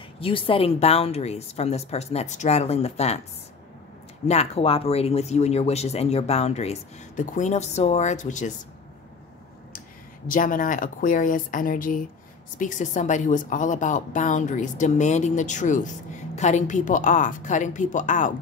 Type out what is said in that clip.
You setting boundaries from this person that's straddling the fence, not cooperating with you and your wishes and your boundaries. The Queen of Swords, which is Gemini, Aquarius energy, speaks to somebody who is all about boundaries, demanding the truth, cutting people off, cutting people out.